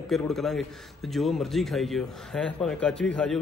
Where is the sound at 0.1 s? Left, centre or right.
Centre.